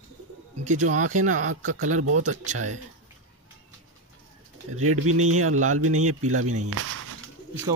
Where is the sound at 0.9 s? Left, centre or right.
Right.